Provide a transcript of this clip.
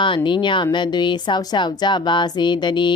နေ့ညမသွေ စောင့်ရှောက်ကြပါစေတည်း။